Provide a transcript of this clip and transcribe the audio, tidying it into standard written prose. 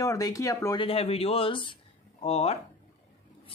और देखिए अपलोडेड है वीडियोस और।